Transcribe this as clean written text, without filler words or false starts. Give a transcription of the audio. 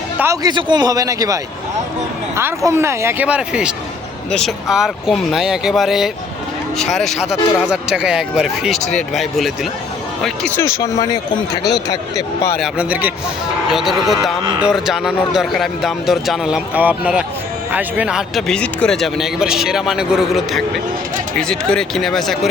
তাও কিছু কম হবে নাকি ভাই? আর কম নাই, একেবারে ফিক্সড। দর্শক, আর কম নাই, একেবারে 77,500 টাকা একবারে ফিক্সড রেট ভাই বলে দিল। ওই কিছু সম্মানীয় কম থাকলেও থাকতে পারে। আপনাদেরকে যতটুকু দাম দর জানানোর দরকার আমি দাম দর জানালাম, তাও আপনারা আসবেন, হাটটা ভিজিট করে যাবেন, একবার সেরা মানে গরুগুলো থাকবে, ভিজিট করে কিনে বেচা করে।